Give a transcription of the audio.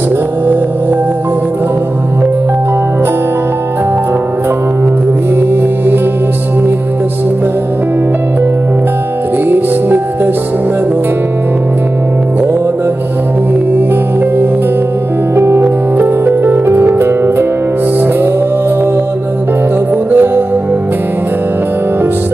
Σένα. Τρεις νύχτες μένω μοναχή, σαν τα βουνά.